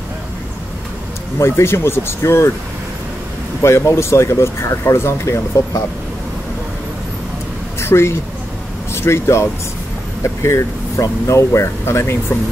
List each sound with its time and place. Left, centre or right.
1.4 s speech: left
3.6 s speech: left
7.8 s speech: left